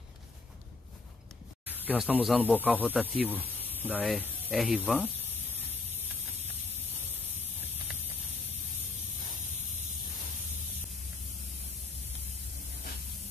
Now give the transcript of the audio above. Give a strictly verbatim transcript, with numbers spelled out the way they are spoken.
Aqui nós estamos usando o bocal rotativo da R-Van.